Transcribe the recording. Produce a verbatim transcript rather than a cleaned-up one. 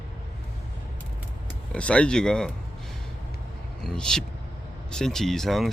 사이즈가 십 센티미터 이상.